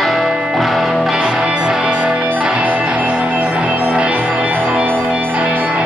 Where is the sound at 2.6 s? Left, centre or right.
Right.